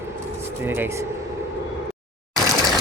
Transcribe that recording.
Ito guys.